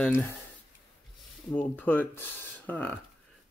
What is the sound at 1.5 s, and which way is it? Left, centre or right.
Speech, centre.